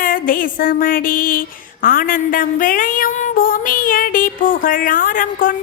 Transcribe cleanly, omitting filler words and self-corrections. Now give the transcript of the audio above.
தேசமடி, ஆனந்தம் விளையும் பூமியடி, புகழாரம்.